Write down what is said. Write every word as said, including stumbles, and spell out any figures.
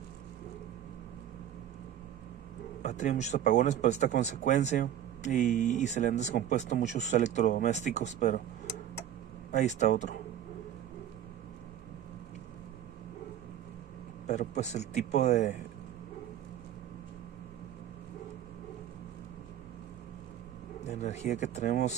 Ha tenido muchos apagones por esta consecuencia y, y se le han descompuesto muchos electrodomésticos, pero ahí está otro. Pero pues el tipo de, de energía que tenemos.